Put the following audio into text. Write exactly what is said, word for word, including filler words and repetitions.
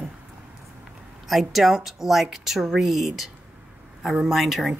I don't like to read, I remind her in